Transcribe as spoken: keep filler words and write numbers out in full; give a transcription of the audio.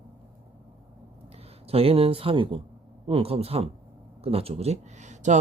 자, 얘는 삼이고, 응, 그럼 삼. 끝났죠, 그지? 자,